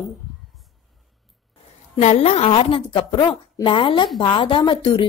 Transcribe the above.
நல்லா ஆறுனதுக்கு அப்புறம் மேல பாதாம துருவி.